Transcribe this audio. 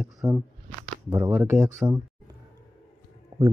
Action, भर भर के एक्शन। कोई।